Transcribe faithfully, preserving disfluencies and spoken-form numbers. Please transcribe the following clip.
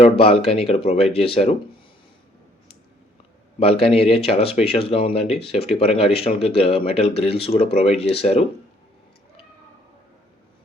Balcony ఇక్కడ provide చేశారు. Balcony area చాలా స్పేషియస్గా ఉందండి. సేఫ్టీ పరంగా అడిషనల్గా మెటల్ గ్రిల్స్ కూడా ప్రొవైడ్ చేశారు.